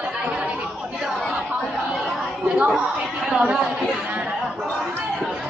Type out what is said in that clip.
ใจให้กับเด็กๆทุกคนที่จะสอบเข้าที่นี่แล้วก็ขอให้ทีมเราได้เจอกันปีหน้านะคะ